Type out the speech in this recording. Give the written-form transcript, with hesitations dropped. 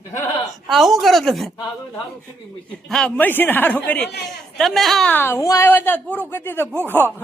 આ શું કરો તમે? હા, મશીન સારું કરી તમે. હા, હું આવ્યો ત્યાં પૂરું કરી દીધું ભૂખો.